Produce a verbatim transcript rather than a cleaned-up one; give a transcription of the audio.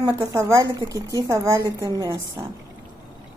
Θα βάλετε και τι θα βάλετε μέσα.